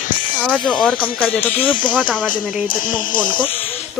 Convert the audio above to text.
आवाज़ और कम कर देता हूँ क्योंकि बहुत आवाज़ है मेरे इधर फ़ोन को। तो।